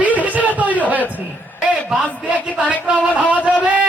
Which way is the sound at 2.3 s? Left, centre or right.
Right.